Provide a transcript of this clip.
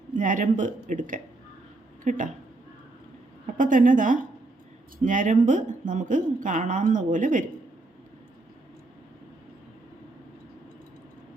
ഞരമ്പ് എടുക്കാൻ കേട്ടോ. അപ്പം തന്നെ ദാ ഞരമ്പ് നമുക്ക് കാണാവുന്ന പോലെ വരും.